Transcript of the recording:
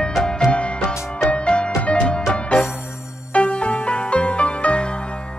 (no speech)